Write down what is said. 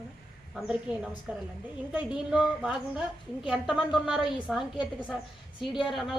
అందరికీ నమస్కారాలండి. ఇంకా దీనిలో భాగంగా ఇంకెంతమంది ఉన్నారో ఈ సాంకేతిక సిడిఆర్.